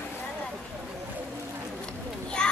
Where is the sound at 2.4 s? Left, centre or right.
Centre.